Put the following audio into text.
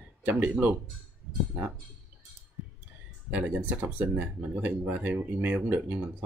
Chấm điểm luôn. Đó. Đây là danh sách học sinh nè, mình có thể invite theo email cũng được, nhưng mình.